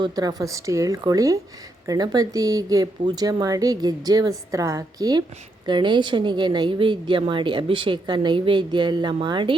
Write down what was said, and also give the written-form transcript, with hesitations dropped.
ಸ್ತೋತ್ರ ಫಸ್ಟ್ ಹೇಳ್ಕೊಳ್ಳಿ. ಗಣಪತಿಗೆ ಪೂಜೆ ಮಾಡಿ, ಗೆಜ್ಜೆ ವಸ್ತ್ರ ಹಾಕಿ, ಗಣೇಶನಿಗೆ ನೈವೇದ್ಯ ಮಾಡಿ, ಅಭಿಷೇಕ ನೈವೇದ್ಯ ಎಲ್ಲ ಮಾಡಿ.